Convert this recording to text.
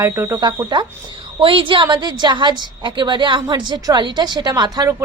আর টোটো কাকুটা ওই যে আমাদের জাহাজ, একেবারে আমার যে ট্রলিটা সেটা মাথার উপর।